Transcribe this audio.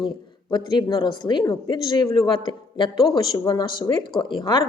Потрібно рослину підживлювати для того, щоб вона швидко і гарно.